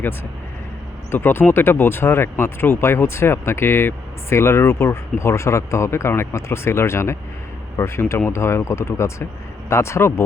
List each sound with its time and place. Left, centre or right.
1.1 s speech: left